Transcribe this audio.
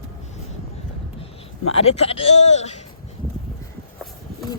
มาเด้อค่ะเด้อ